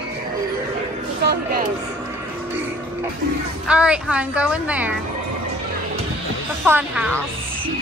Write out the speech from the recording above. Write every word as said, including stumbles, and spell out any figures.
That's all he does. All right, hon, go in there. The fun house.